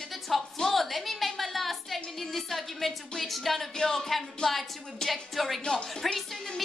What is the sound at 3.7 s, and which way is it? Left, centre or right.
A woman's voice, centre.